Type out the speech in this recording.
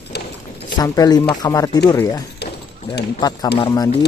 Sampai 5 kamar tidur ya, dan 4 kamar mandi.